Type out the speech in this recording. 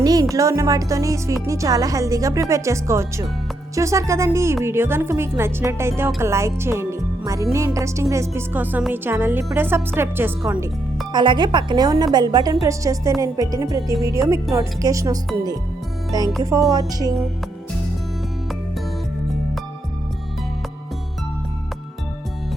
అన్నీ ఇంట్లో ఉన్న వాటితోనే ఈ స్వీట్ని చాలా హెల్తీగా ప్రిపేర్ చేసుకోవచ్చు. చూసారు కదండి, ఈ వీడియో కనుక మీకు నచ్చినట్టయితే ఒక లైక్ చేయండి. మరిన్ని ఇంట్రెస్టింగ్ రెసిపీస్ కోసం ఈ ఛానల్ని ఇప్పుడే సబ్స్క్రైబ్ చేసుకోండి. అలాగే పక్కనే ఉన్న bell button press చేస్తే నేను పెట్టిన ప్రతి వీడియో మీకు నోటిఫికేషన్ వస్తుంది. Thank you for watching.